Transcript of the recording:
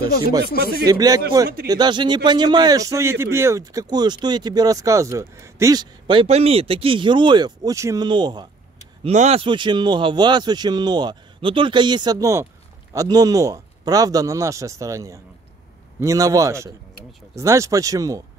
Ебать. Ты, блядь, ты даже не понимаешь, что я тебе рассказываю. Ты ж пойми, таких героев очень много. Нас очень много, вас очень много. Но только есть одно но. Правда на нашей стороне, не на вашей. Знаешь почему?